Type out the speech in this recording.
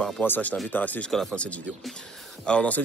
Par rapport à ça, je t'invite à rester jusqu'à la fin de cette vidéo. Alors dans cette